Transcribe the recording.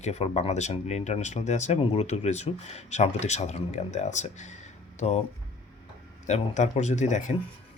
For Bangladesh and international দেওয়া আছে এবং গুরুত্ব কিছু সাম্প্রতিক সাধারণ জ্ঞান দেওয়া আছে। তো এবং তারপর যদি দেখেন।